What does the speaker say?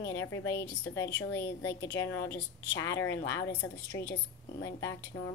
And everybody just eventually, like the general just chatter and loudness of the street just went back to normal.